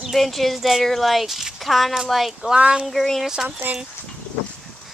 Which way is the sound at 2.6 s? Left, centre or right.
Centre.